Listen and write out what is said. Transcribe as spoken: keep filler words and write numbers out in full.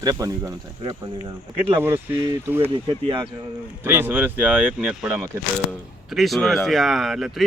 ત્રેપન વીઘાનું થાય. ત્રેપન વીઘાનું. કેટલા વર્ષથી તુવેરની ખેતી આ? ત્રીસ વર્ષથી આ એક ને એક પડામાં ખેતર. ત્રીસ વર્ષથી આ, એટલે ત્રીસ.